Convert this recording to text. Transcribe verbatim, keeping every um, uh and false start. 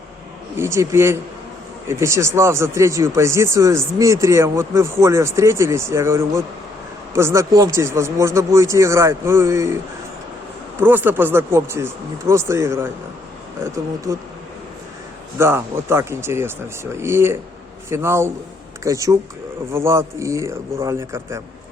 И теперь Вячеслав за третью позицию с Дмитрием. Вот мы в холле встретились, я говорю: вот познакомьтесь, возможно, будете играть. Ну и просто познакомьтесь, не просто играть. Да. Поэтому тут, да, вот так интересно все. И финал: Ткачук Влад и Гуральник Артем.